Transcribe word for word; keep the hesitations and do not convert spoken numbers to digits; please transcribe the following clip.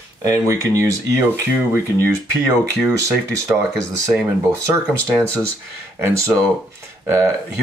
And we can use E O Q, we can use P O Q. Safety stock is the same in both circumstances. And so uh, here.